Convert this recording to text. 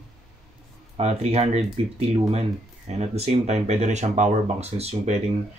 350 lumen. And at the same time, pwede rin siyang power bank since yung pwedeng